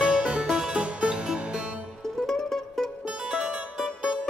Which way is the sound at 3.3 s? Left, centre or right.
Right.